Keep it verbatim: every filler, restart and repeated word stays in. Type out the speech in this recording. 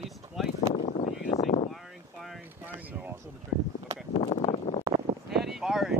Least twice, and you're gonna say firing, firing, firing, and you're gonna pull the trigger. Okay. Steady. Firing.